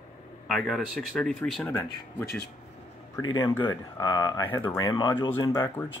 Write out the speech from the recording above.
I got a 633 Cinebench, which is pretty damn good. I had the RAM modules in backwards.